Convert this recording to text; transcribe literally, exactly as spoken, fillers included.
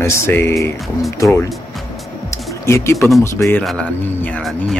Ese control. Y aquí podemos ver a la niña, la niña.